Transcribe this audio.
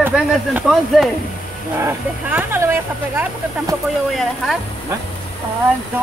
Véngase entonces. Deja, no le vayas a pegar porque tampoco yo voy a dejar. Ah, entonces.